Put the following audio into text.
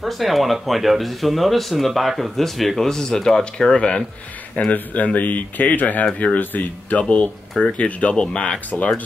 First thing I want to point out is if you'll notice in the back of this vehicle, this is a Dodge Caravan, and the cage I have here is the Variocage Double Max, the largest